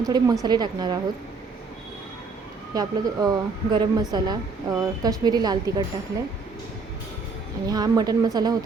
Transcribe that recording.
थोडे मसाले टाकणार आहोत. हे आपलं गरम मसाला, काश्मीरी लाल तिखट टाकलं आहे आणि हा मटन मसाला होता.